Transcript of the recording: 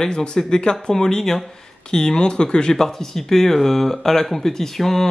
Donc c'est des cartes Promo League, hein, qui montrent que j'ai participé à la compétition.